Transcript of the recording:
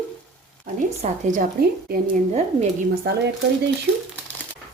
અને સાથે જ આપણે તેની અંદર મેગી મસાલો એડ કરી દઈશું.